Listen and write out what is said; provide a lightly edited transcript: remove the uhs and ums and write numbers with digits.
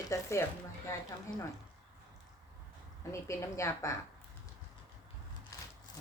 แต่แซ่บมายายทำให้หน่อย อันนี้เป็นน้ำยาป่า